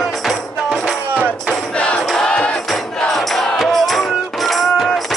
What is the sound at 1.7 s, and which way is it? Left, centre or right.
Music, left.